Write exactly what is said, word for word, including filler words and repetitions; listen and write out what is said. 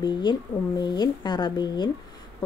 ഉമ്മിയിൽ അറബിയിൽ.